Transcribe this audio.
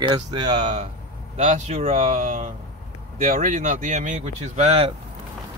Guess that's your the original DME, which is bad.